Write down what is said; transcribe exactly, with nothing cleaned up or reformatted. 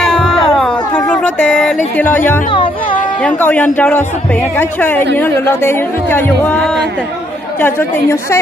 他说说的那些老样，养高养招了是背干出来，你老的就是加油啊，叫做点用水。